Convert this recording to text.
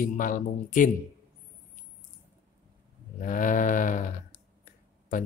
Mungkin. Nah,